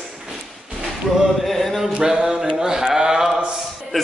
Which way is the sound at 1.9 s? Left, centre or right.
Centre.